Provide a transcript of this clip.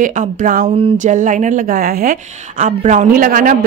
Brown gel liner लगाया है। आप ब्राउन ही लगाना।